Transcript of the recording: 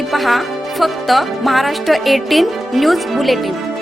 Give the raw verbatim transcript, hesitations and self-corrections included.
पहा फक्त Maharashtra eighteen news bulletin.